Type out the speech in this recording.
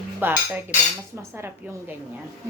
Butter, di ba? Mas masarap yung ganyan.